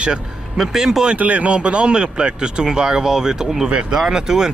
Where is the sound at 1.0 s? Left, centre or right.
Right.